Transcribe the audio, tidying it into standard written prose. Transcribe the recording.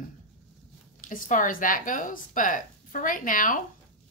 As far as that goes, but for right now,